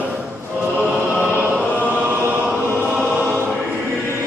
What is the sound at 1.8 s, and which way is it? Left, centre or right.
Chant, right.